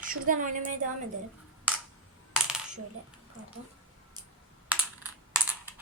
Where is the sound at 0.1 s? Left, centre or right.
Right.